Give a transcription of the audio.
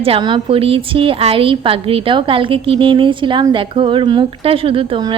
জামা পরিয়েছি, আর এই পাগড়িটাও কালকে কিনে এনেছিলাম। দেখো ওর মুখটা শুধু তোমরা।